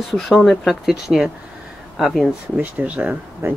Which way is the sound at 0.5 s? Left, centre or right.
Centre.